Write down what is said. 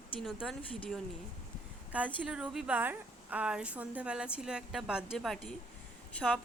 একটি নতুন ভিডিও নিয়ে। কাল ছিল রবিবার আর সন্ধ্যাবেলা ছিল একটা বার্থডে পার্টি। সব।